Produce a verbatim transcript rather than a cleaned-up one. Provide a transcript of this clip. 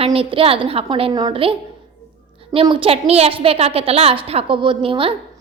ಹಣ್ಣು ಇತ್ತು ರೀ, ಅದನ್ನು ಹಾಕೊಂಡೇನು ನೋಡ್ರಿ. ನಿಮ್ಗೆ ಚಟ್ನಿ ಎಷ್ಟು ಬೇಕಾಕೈತಲ್ಲ ಅಷ್ಟು ಹಾಕೋಬೋದು ನೀವು.